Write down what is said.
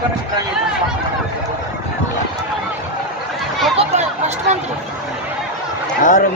First month. 6.